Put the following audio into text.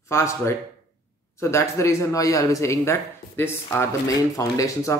Fast, right? So that's the reason why I'll be saying that these are the main foundations of